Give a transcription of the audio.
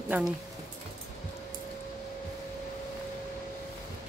Nou niet.